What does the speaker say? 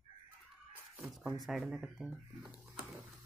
इसको हम साइड में करते हैं।